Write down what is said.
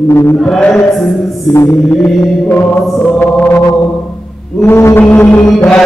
Who died to save us all. Who died.